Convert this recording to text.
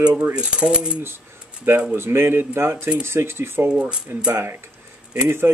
Silver is coins that was minted 1964 and back. Anything.